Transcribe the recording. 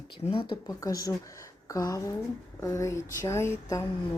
Кімнату покажу, каву і чай там.